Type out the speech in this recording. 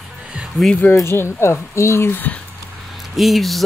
Reversion of Eve's.